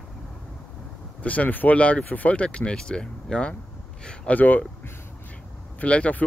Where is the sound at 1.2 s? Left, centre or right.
Left.